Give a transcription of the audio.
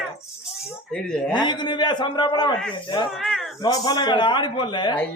ఏంటిది? నీకు నువ్వే సంబరపడబట్టింది లోపల ఆడిపోలే.